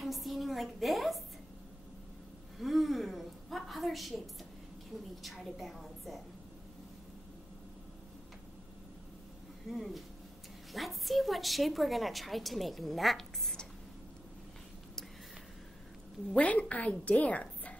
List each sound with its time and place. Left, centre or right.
0.0 s a woman's voice: centre
2.6 s a sound: centre
5.2 s a woman's voice: centre
9.7 s a woman's voice: centre
16.3 s a woman's voice: left